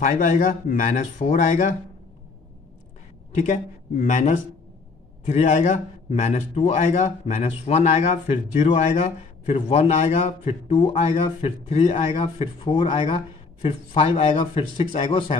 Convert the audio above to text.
आएगा, -4 आएगा, ठीक है, -3 आएगा, -2 आएगा, -1 आएगा, फिर 0 आएगा, फिर 1 आएगा, फिर 2 आएगा, फिर 3 आएगा, फिर 4 आएगा, फिर 5 आएगा, फिर 6 आएगा और 7।